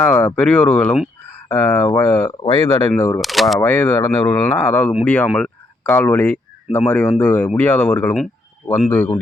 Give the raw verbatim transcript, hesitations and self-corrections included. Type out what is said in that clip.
பெரியோர்களும் வ வயதடைந்தவர்கள் வ வயது அடைந்தவர்கள்னால் அதாவது முடியாமல் கால் வலி இந்த மாதிரி வந்து முடியாதவர்களும் வந்து கொண்டு.